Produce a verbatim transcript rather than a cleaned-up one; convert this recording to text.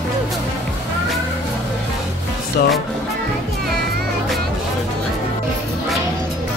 있어.